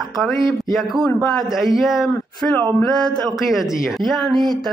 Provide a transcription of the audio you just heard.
قريب يكون بعد أيام في العملات القيادية، يعني.